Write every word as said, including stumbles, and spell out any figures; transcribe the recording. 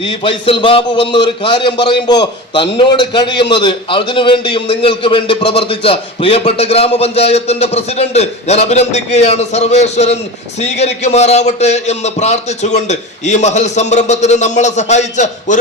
ഈ ഫൈസൽ ബാബു വന്ന് ഒരു കാര്യം പറയുമ്പോൾ തന്നോട് കഴിയുന്നത് അതിനുവേണ്ടിയും നിങ്ങൾക്ക് വേണ്ടി പ്രവർത്തിച്ച പ്രിയപ്പെട്ട ഗ്രാമപഞ്ചായത്തിന്റെ പ്രസിഡന്റ് ഞാൻ അഭിനന്ദിക്കുകയാണ്. സർവേശ്വരൻ സ്വീകരിക്കുമാറാവട്ടെ എന്ന് പ്രാർത്ഥിച്ചുകൊണ്ട് ഈ മഹൽ സംരംഭത്തിന് നമ്മളെ സഹായിച്ച ഒരു.